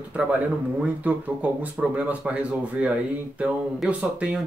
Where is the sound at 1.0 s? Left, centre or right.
Right.